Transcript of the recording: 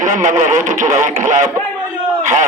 গ্রাম বাংলার ঐতিহ্যবাহী খেলা।